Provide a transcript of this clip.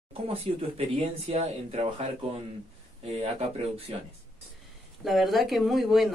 ¿Cómo ha sido tu experiencia en trabajar con Acá Producciones? La verdad que muy bueno.